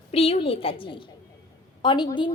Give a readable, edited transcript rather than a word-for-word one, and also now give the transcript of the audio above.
প্রিয় নেতাজি, অনেকদিন।